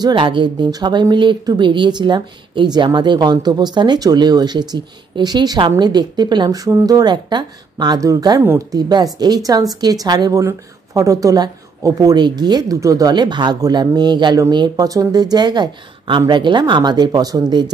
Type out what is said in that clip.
পুজোর আগের দিন সবাই মিলে একটু বেরিয়েছিলাম। এই যে আমাদের গন্তব্যস্থানে চলেও এসেছি। এসেই সামনে দেখতে পেলাম সুন্দর একটা মা দুর্গার মূর্তি। ব্যাস, এই চান্স কে ছাড়ে বলুন ফটো তোলার। ওপরে গিয়ে দুটো দলে ভাগ হলাম। মেয়ে গেল মেয়ের পছন্দের জায়গায়, আমরা গেলাম আমাদের পছন্দের।